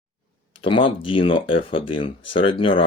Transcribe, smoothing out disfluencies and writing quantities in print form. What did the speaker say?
Томат Діно F1 середньоранній.